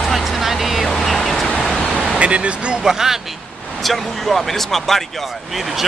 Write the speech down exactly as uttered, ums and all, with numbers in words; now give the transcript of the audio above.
twenty-two ninety only on YouTube. And then this dude behind me, tell him who you are, man. This is my bodyguard. Me, the